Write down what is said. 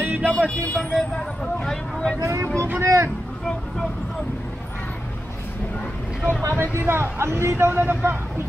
Ilabas yung bangketa. Labas. Tayo buhay na yung buko na yan. Usog, usog, usog. Usog, para hindi na. Ang linaw na ng.